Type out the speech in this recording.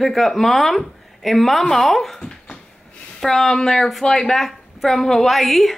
Pick up Mom and Mamaw from their flight back from Hawaii.